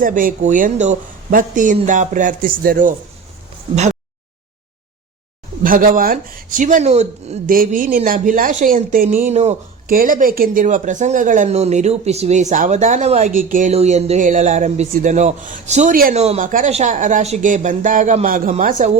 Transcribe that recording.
ಬೇಕು ಎಂದು ಭಕ್ತಿಯಿಂದ ಪ್ರಾರ್ಥಿಸಿದರು. ಭಗವಾನ್ ಶಿವನು, ದೇವಿ, ನಿನ್ನ ಅಭಿಲಾಷೆಯಂತೆ ನೀನು ಕೇಳಬೇಕೆಂದಿರುವ ಪ್ರಸಂಗಗಳನ್ನು ನಿರೂಪಿಸುವೆ, ಸಾವಧಾನವಾಗಿ ಕೇಳು ಎಂದು ಹೇಳಲಾರಂಭಿಸಿದನು. ಸೂರ್ಯನು ಮಕರ ರಾಶಿಗೆ ಬಂದಾಗ ಮಾಘ ಮಾಸವು.